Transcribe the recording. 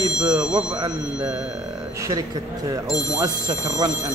وضع شركة أو مؤسسة الرن.